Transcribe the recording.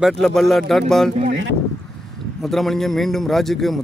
Battle பல்ல dot ball. Muthuramalingam மீண்டும் ராஜுக்கு.